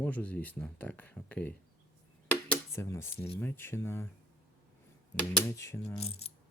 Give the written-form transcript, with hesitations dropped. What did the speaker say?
Можу, звісно. Так, окей. Це в нас Німеччина. Німеччина.